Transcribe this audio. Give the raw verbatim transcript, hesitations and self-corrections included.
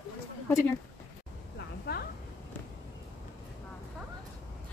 What's in here? 蘭花？蘭花？